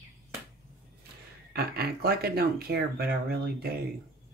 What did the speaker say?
I act like I don't care, but I really do.